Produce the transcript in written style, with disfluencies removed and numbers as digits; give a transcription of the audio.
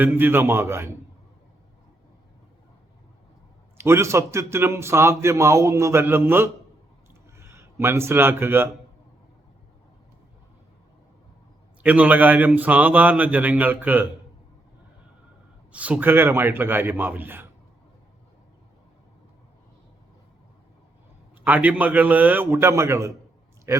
ബന്ധിതമാകാൻ ഒരു സത്യത്തിനും സാധ്യമാവുന്നതല്ലെന്ന് മനസ്സിലാക്കുക എന്നുള്ള കാര്യം സാധാരണ ജനങ്ങൾക്ക് സുഖകരമായിട്ടുള്ള കാര്യമാവില്ല. അടിമകള് ഉടമകള്.